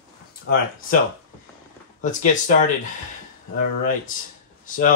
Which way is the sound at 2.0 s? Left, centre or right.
Centre.